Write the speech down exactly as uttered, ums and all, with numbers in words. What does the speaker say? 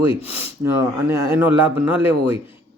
હોય અને એનો લાભ ન લેવો હોય.